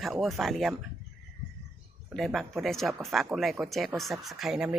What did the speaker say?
ค่ะโอ้ยฟ้าเหลี่ยม ผู้ใดมักผู้ใดชอบก็ฝากกดไลค์กดแชร์กด Subscribe นำ